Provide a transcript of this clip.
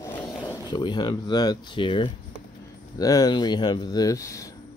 So we have that here. Then we have this.